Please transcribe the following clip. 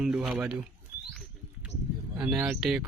ઊંડું આ બાજુ. અને આ ટેક.